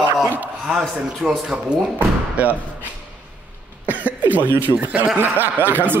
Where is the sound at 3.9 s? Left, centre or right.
Right.